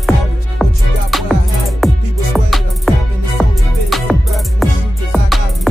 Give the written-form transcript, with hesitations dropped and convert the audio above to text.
Average, what you got, boy, I had it. People swear that I'm capping, it's only fitness I'm grabbing. No shoe, 'cause I got.